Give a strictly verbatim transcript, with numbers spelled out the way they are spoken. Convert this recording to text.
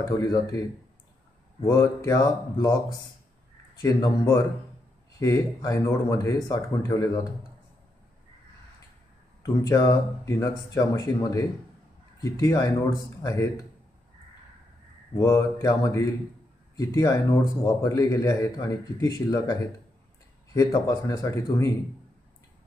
साठवली जाते व त्या ब्लॉक्सचे नंबर हे आयनोडमध्ये साठवून ठेवले जातात. तुमच्या लिनक्सच्या मशीनमध्ये किती आयनोड्स आहेत व त्यामधील किती आयनोड्स वापरले गेले आहेत आणि किती शिल्लक आहेत हे तपासण्यासाठी तुम्ही.